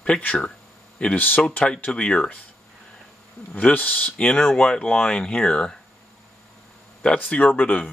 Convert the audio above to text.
Picture. It is so tight to the Earth. This inner white line here, that's the orbit of